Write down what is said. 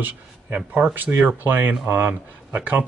And parks the airplane on a